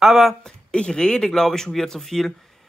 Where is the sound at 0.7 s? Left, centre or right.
Centre.